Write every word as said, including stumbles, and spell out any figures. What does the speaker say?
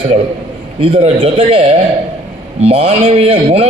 ಇದರ ಜೊತೆಗೆ ಮಾನವೀಯ ಗುಣ.